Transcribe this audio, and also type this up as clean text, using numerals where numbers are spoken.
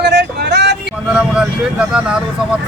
అందరం కలిసి గత 4 సంవత్సరాలు.